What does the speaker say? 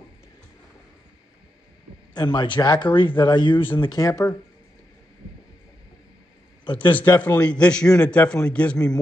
And my Jackery that I use in the camper. But this unit definitely gives me